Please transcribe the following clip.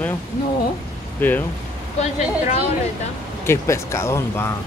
No. Bien. Concentrado, ¿verdad? Qué pescadón va.